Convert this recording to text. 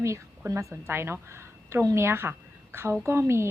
มีคนมาสนใจเนาะ ตรงเนี้ยค่ะเขาก็มี